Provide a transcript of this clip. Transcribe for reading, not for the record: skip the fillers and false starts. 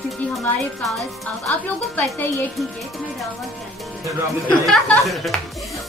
क्योंकि हमारे पास अब आप लोगों को पता ही है, ठीक है, इतना ड्रामा क्या ही।